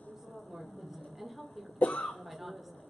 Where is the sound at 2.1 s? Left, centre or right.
Centre.